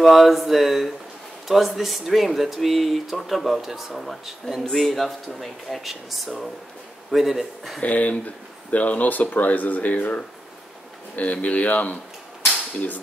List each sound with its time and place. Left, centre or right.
0.0 s speech: centre
7.8 s speech: left
11.4 s speech: left